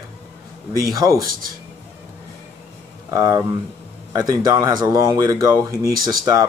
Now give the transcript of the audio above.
The host. I think Donald has a long way to go. He needs to stop.